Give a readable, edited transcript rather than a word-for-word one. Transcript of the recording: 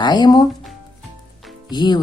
Гілочку.